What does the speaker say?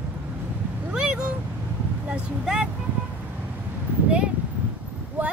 Luego, la ciudad de